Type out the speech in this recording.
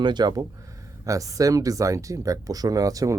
যাব। হ্যাঁ, সেম ডিজাইনটি ব্যাক পোর্শনে আছে এবং।